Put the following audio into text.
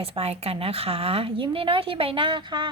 บายๆกันนะคะ ยิ้มน้อยๆที่ใบหน้าค่ะ